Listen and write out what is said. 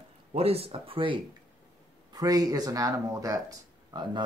What is a prey? Prey is an animal that another